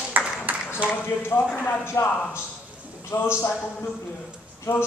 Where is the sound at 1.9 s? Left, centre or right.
Left.